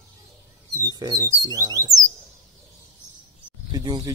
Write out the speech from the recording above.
Diferenciada. Pedi um vídeo.